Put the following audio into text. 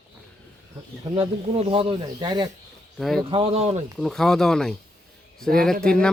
ঠান্ডার দিন কোনো ধোয়া ধোয় নাই, ডাইরেক্ট। খাওয়া দাওয়া নাই। কোনো খাওয়া দাওয়া নাই। সিরিয়ালের 3।